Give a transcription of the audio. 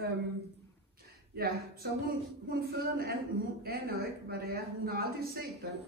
Ja, så hun føder en and, men hun aner jo ikke, hvad det er. Hun har aldrig set den.